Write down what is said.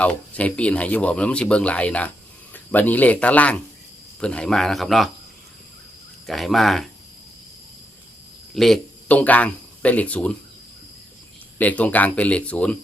เอาใช้ปีนให้อยู่บ่มันสิเบิ่งหลายนะ บัดนี้เลขตารางเพิ่นให้มานะครับเนาะ ก็ให้มา เลขตรงกลางเป็นเลข0เลขตรงกลางเป็นเลข0